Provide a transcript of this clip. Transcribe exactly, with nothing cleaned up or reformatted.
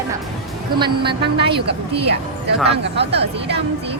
แบบคือมันมันตั้งได้อยู่กับทุกที่อ่ะจะตั้งกับเคาน์เตอร์สีดำสี